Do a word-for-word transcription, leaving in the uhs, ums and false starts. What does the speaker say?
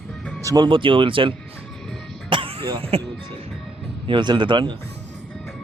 Small boat you will sell? Yeah, I would say. You will sell that one? Yeah.